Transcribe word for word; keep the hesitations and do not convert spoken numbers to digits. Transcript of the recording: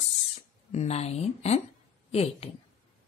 nine and eighteen.